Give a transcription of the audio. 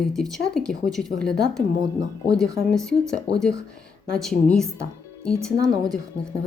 Дівчат, які хочуть виглядати модно. Одяг MSU – це одяг, наче міста. І ціна на одяг в них.